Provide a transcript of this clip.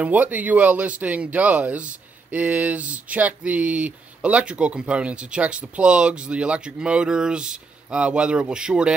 And what the UL listing does is check the electrical components. It checks the plugs, the electric motors, whether it will short